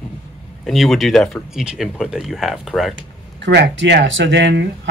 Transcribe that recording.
And you would do that for each input that you have, correct? Correct, yeah. So then